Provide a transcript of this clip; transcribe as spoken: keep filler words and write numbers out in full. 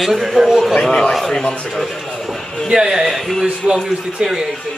Maybe like three months ago. Yeah, yeah, yeah. He was well. He was deteriorating.